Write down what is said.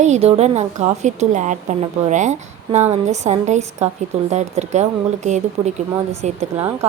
இதோட நான் காஃபி தூள் ஆட் பண்ண போகிறேன். நான் வந்து சன்ரைஸ் காஃபி தூள் தான் எடுத்திருக்கேன். உங்களுக்கு எது பிடிக்குமோ அதை சேர்த்துக்கலாம்.